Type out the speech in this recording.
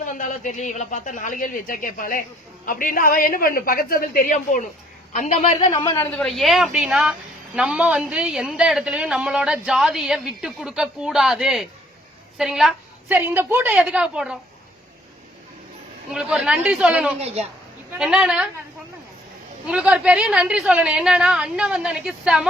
வந்தாலும் தெரியல, இவளை பார்த்தா நாலு கேள்வி வச்சா கேட்பாளே அப்படின்னு அவன் என்ன பண்ணணும், பக்கத்துல தெரியாம போகணும். அந்த மாதிரிதான் நம்ம நடந்துக்கிறோம். ஏன் அப்படின்னா நம்ம வந்து எந்த இடத்துலயும் நம்மளோட ஜாதியை விட்டு கொடுக்க கூடாது, சரிங்களா? சரி, இந்த கூட்டம் எதுக்காக போடுறோம்? உங்களுக்கு ஒரு நன்றி சொல்லணும். என்னன்னா உங்களுக்கு ஒரு பெரிய நன்றி சொல்லணும். என்னன்னா அண்ணன் வந்து அன்னைக்கு செம.